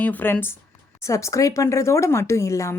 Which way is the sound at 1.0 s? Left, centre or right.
Left.